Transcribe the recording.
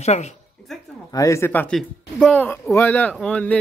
Charge. Exactement. Allez, c'est parti. Bon, voilà, on est